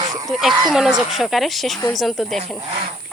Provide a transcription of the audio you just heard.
তো একটু মনোযোগ সহকারে শেষ পর্যন্ত দেখেন।